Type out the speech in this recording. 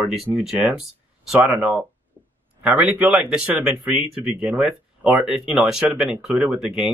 These new gyms. So I don't know. I really feel like this should have been free to begin with, or if, you know, it should have been included with the game.